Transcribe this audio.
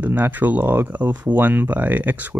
The natural log of 1 by x squared.